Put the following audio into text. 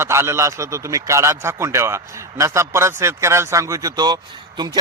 आलेला असलं तर तुम्ही काढा, झाकून ठेवा. नसता परत शेतकऱ्याला सांगू इच्छितो तुमच्या.